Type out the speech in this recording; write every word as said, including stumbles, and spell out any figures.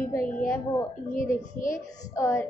गई है वो ये देखिए और।